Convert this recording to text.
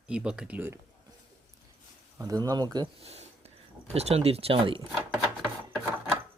ഈ ബക്കറ്റിൽ വരും. അത് നമുക്ക് ജസ്റ്റ് ഒന്ന് തിരിച്ചാൽ മതി.